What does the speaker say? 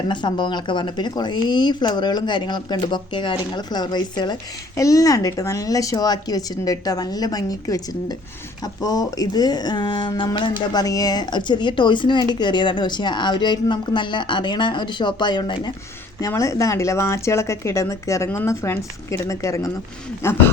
സംഭവങ്ങളൊക്കെ പറഞ്ഞു. പിന്നെ കുറേ ഫ്ലവറുകളും കാര്യങ്ങളൊക്കെ ഉണ്ട്. ബൊക്കെ കാര്യങ്ങൾ, ഫ്ലവർ വൈസുകൾ എല്ലാം ഉണ്ട് കേട്ടോ. നല്ല ഷോ ആക്കി വെച്ചിട്ടുണ്ട് കേട്ടോ. നല്ല ഭംഗിക്ക് വെച്ചിട്ടുണ്ട്. അപ്പോൾ ഇത് നമ്മളെന്താ പറയുക, ഒരു ചെറിയ ടോയ്സിന് വേണ്ടി കയറിയതാണ്. പക്ഷേ അവരുമായിട്ട് നമുക്ക് നല്ല അറിയണ ഒരു ഷോപ്പായതുകൊണ്ട് തന്നെ നമ്മൾ ഇതാ കണ്ടില്ല, വാച്ചുകളൊക്കെ കിടന്ന് കിറങ്ങുന്നു ഫ്രണ്ട്സ്, കിടന്ന് കിറങ്ങുന്നു. അപ്പോൾ.